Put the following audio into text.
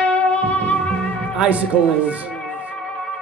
Icicles.